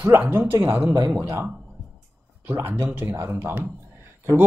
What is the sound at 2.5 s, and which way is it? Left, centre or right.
Speech, right.